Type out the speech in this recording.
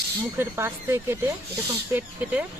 মুখের পাশ থেকে কেটে এরকম পেট কেটে।